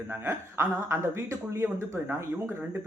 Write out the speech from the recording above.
இருந்தாங்க. ஆனா அந்த வீட்டுக்குள்ளேயே வந்து பார்த்தீங்கன்னா, இவங்க 2